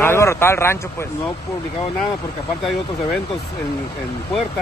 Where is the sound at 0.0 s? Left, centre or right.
Centre.